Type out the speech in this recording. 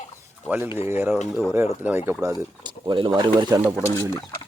கோழிகளுக்கு இறை வந்து ஒரே இடத்துல வைக்கக்கூடாது. கோழியில் மாறி மாறி சண்டை போடணும்னு சொல்லி.